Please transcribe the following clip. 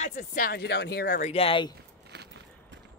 That's a sound you don't hear every day.